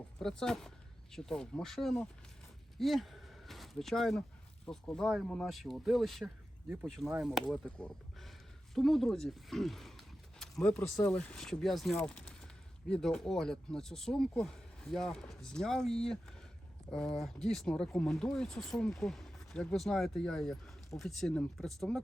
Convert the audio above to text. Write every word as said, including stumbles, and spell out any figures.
В прицеп чи то в машину. І, звичайно, розкладаємо наші удилища і починаємо ловити коропа. Тому, друзі, ви просили, щоб я зняв відеоогляд на цю сумку. Я зняв її. Е, Дійсно рекомендую цю сумку. Як ви знаєте, я є офіційним представником.